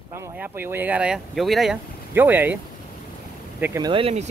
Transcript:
Vamos allá, pues yo voy a llegar allá. Yo voy a ir allá. Yo voy a ir. De que me duele mi.